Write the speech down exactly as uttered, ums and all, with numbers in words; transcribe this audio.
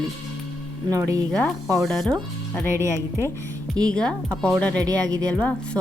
ನೋಡಿ, ಈಗ ಪೌಡರು ರೆಡಿಯಾಗಿದೆ. ಈಗ ಆ ಪೌಡರ್ ರೆಡಿ ಆಗಿದೆ ಅಲ್ವಾ? ಸೊ.